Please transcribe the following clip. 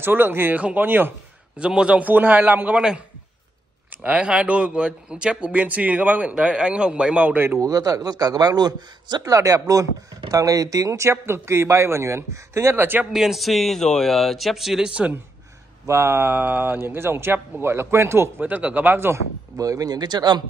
Số lượng thì không có nhiều. Một dòng full 25 các bác này. Đấy, hai đôi của chép của BNC các bác. Đấy, anh hồng bảy màu đầy đủ tất cả các bác luôn. Rất là đẹp luôn. Thằng này tiếng chép cực kỳ bay và nhuyễn. Thứ nhất là chép BNC rồi chép Selection và những cái dòng chép gọi là quen thuộc với tất cả các bác rồi, bởi vì những cái chất âm.